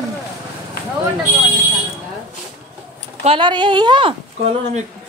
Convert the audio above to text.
Colour यही है। Colour में।